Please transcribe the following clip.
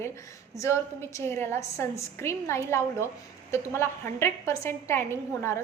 जर तुम्ही चेहऱ्याला सनस्क्रीन नाही लावलं तर तुम्हाला 100% टॅनिंग होणारच.